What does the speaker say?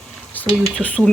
Свою цю суміш.